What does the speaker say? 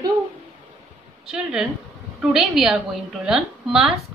Do. Children, today we are going to learn mask.